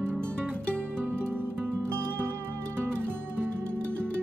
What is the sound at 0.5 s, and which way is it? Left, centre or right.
Music, left.